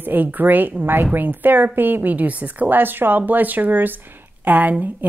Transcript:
A great migraine therapy, reduces cholesterol, blood sugars, and